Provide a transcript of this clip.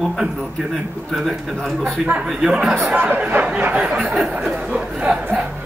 No tienen ustedes que dar los 5 millones.